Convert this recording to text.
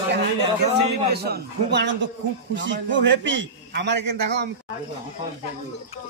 খুব আনন্দ, খুব খুশি, খুব হ্যাপি। আমার এখানে দেখো আমি।